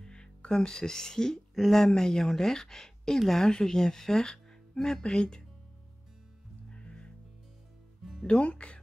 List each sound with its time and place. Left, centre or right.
0.0 s speech: centre
6.7 s music: left
8.0 s music: centre
8.3 s speech: left